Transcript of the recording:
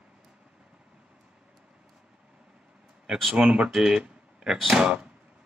x1 बटे XR।